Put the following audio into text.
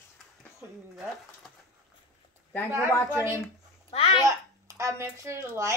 Yep. Thanks for watching. Bye. Make sure to like.